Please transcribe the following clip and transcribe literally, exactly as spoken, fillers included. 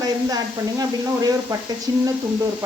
இருந்து ஆட் பண்ணுங்க. அப்படின்னா ஒரே ஒரு பட்டை, சின்ன துண்டு ஒரு.